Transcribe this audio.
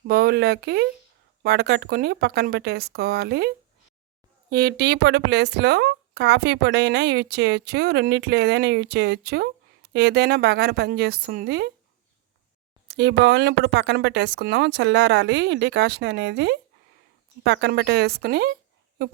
బౌల్లోకి వడకట్టుకుని పక్కన పెట్టేసుకోవాలి. ఈ టీ పొడి ప్లేస్లో కాఫీ పొడి అయినా యూజ్ చేయొచ్చు, రెండిట్లో ఏదైనా యూజ్ చేయొచ్చు, ఏదైనా బాగానే పనిచేస్తుంది. ఈ బౌల్ని ఇప్పుడు పక్కన పెట్టేసుకుందాం, చల్లారాలి ఈ డికాషన్ అనేది. పక్కన పెట్టేసుకుని.